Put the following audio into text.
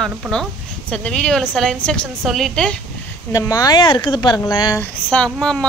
அனுப்பணும். ஸோ இந்த வீடியோவில் சில இன்ஸ்ட்ரக்ஷன் சொல்லிவிட்டு, இந்த மாயா இருக்குது பாருங்களேன், செம்ம.